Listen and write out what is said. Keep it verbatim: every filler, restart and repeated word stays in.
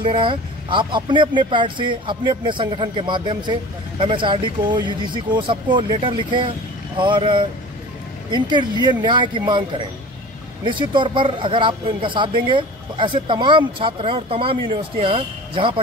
दे रहे हैं। आप अपने अपने पैड से, अपने अपने संगठन के माध्यम से M H R D को, you ji सी को, सबको लेटर लिखें और इनके लिए न्याय की मांग करें। निश्चित तौर पर अगर आप इनका साथ देंगे तो ऐसे तमाम छात्र हैं और तमाम यूनिवर्सिटियां हैं जहां पर।